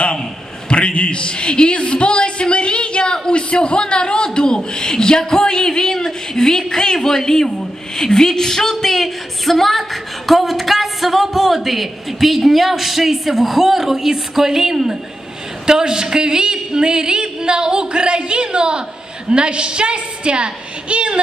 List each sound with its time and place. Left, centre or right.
0.7 s a man's voice: left; by 21.2 s right